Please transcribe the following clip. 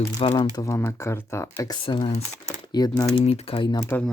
Gwarantowana karta Excellence, jedna limitka i na pewno.